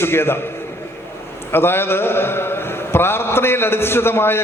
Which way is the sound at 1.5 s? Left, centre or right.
Left.